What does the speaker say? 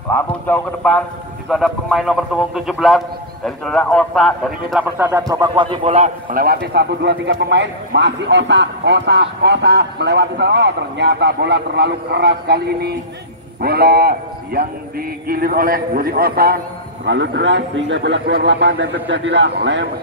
Lambung jauh ke depan, itu ada pemain nomor punggung 17 dari saudara Osa dari Mitra Persada, coba kuasai bola melewati 1 2 3 pemain, masih Osa, Osa, Osa melewati, oh ternyata bola terlalu keras kali ini. Bola yang digilir oleh Yudi Osa terlalu deras sehingga bola keluar lapangan dan terjadilah.